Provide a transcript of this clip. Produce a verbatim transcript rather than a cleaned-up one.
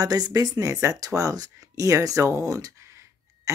Father's business at twelve years old.